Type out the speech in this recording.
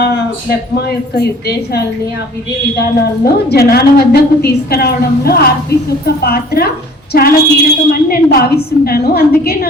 మెప్మా యొక్క ఉద్దేశాలని, ఆ విధి విధానాలను జనాల వద్దకు తీసుకురావడంలో ఆర్పీస్ యొక్క పాత్ర చాలా కీలకమని నేను భావిస్తుంటాను. అందుకే.